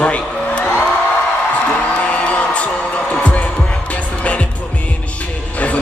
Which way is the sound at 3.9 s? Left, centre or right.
Left.